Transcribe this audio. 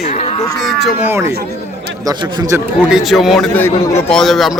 কুটি চৌমুহনী। দর্শক শুনছেন, কুটি চৌমুহনীতে এই গরুগুলো পাওয়া যাবে। আমরা।